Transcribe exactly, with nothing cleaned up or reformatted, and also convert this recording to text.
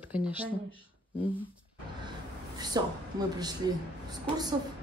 Конечно. Конечно. Все, мы пришли с курсов.